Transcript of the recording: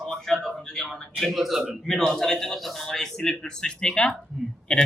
সমস্যা, তখন যদি আমার নাকি ম্যানুয়াল চালাবেন। ম্যানুয়াল চালাইতে হবে, তখন আমার এই সিলেক্টর সুইচ থেকে এটা।